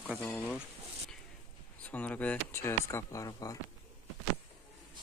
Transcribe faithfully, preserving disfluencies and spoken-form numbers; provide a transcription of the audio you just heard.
Qədər olur. Sonra belə çərəz qapıları var.